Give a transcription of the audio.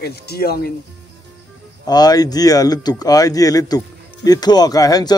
Eltiangin. Idea lutuk, idea lutuk. I thluakah hian chuan.